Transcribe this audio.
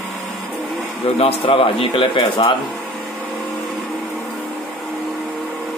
Vou dar umas travadinhas que ele é pesado.